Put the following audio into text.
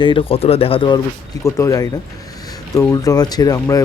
এটা কতটা দেখাতে পারবো, কী করতে পারবো জানি না। তো উল্টোডাঙা ছেড়ে আমরা।